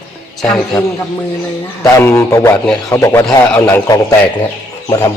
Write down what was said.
ใช่ครับ ทำเองกับมือเลยนะคะ ตามประวัติเนี่ยเขาบอกว่าถ้าเอาหนังกองแตกเนี่ยมาทำ